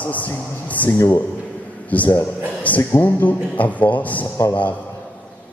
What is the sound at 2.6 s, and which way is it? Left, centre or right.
Speech, left.